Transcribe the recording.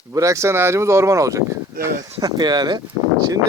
Bıraksan ağacımız orman olacak. Evet. Yani şimdi.